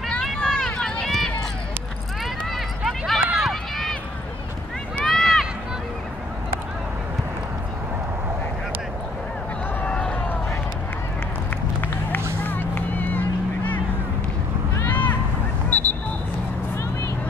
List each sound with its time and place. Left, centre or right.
0.1 s run: centre
2.5 s run: centre
5.0 s run: centre
9.8 s run: centre
12.4 s music: left
14.8 s a sound: left
15.7 s vehicle: left